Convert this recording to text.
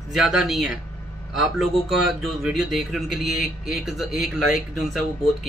ज़्यादा नहीं है। आप लोगों का जो वीडियो देख रहे हैं उनके लिए एक लाइक जो है वो बहुत।